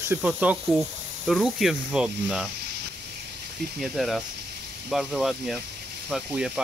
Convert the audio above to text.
Przy potoku rukiew wodna. Kwitnie teraz. Bardzo ładnie smakuje.